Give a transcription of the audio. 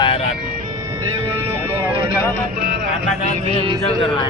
રાતનો. આટલા જણા વિચાર કરવા.